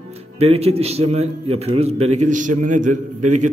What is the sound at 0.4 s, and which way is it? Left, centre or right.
A man's voice, right.